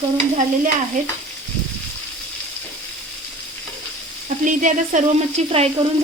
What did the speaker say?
करून झालेले आहेत. आपली इथे आता सर्व मच्छी फ्राय करून.